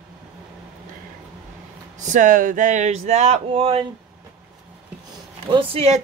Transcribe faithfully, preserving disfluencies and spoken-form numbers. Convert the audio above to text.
So there's that one. We'll see at